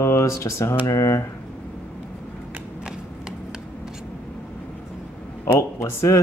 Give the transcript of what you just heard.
Justin Hunter. Oh, what's this?